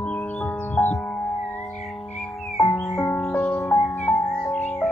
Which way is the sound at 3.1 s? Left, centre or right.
Left.